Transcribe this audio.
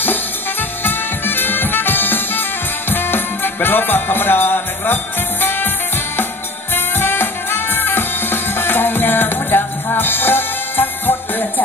เป็นรอบบัตรธรรมดานะครับ ใจนางดังทางรถชักคดเลือใจ